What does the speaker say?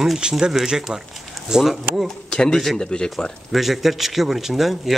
Bunun içinde böcek var. Onun bu kendi içinde böcek var. Böcekler çıkıyor bunun içinden.